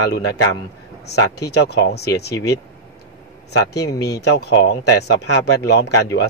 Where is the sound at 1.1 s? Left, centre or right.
Left.